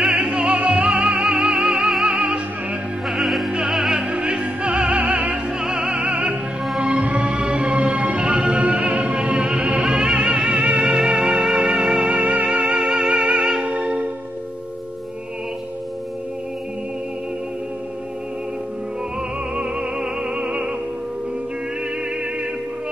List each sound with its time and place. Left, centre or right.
0.1 s music: centre
2.2 s music: right
3.1 s opera: centre
4.1 s music: right
9.4 s music: centre
10.5 s music: right
10.9 s music: centre
12.1 s music: right
12.4 s music: centre
13.7 s meow: right
19.5 s music: right